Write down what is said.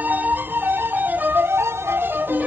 (no speech)